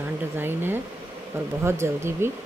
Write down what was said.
Design है और बहुत जल्दी भी।